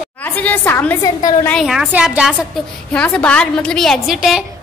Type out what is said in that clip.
यहाँ से जो सामने से एंटर होना है, यहाँ से आप जा सकते हो, यहाँ से बाहर मतलब ये एग्जिट है।